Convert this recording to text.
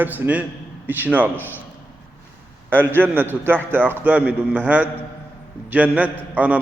Hepsini içine alır. El cennetu tahte akdamil ummahat. Cennet.